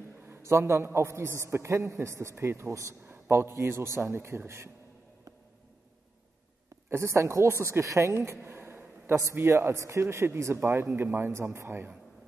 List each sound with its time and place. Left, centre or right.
0.5 s a man's voice: right
6.9 s speech: right